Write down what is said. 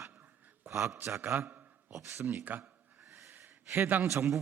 과학자가 없습니까? 해당 정부